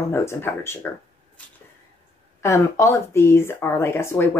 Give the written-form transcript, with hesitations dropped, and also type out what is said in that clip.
Notes and powdered sugar. All of these are like a soy.